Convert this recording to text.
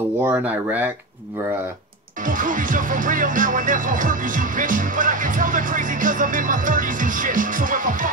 The war in Iraq, bruh. Well, cooties are for real now, and that's all herpes, you bitch. But I can tell they're crazy cause I'm in my 30s and shit. So if I fuck